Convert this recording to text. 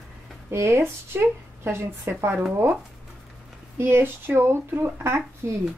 Este que a gente separou e este outro aqui.